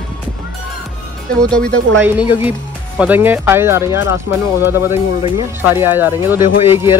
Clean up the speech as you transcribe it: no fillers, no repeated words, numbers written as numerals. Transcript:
वो तो अभी तक उड़ाई नहीं क्योंकि पतंगे आए जा रही हैं यार, आसमान में बहुत ज़्यादा पतंगे उड़ रही हैं, सारी आए जा रही हैं। तो देखो एक ये।